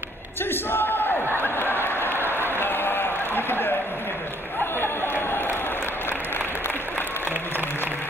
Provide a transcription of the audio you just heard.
Too slow! You can do it, you can do it. Lovely to meet you.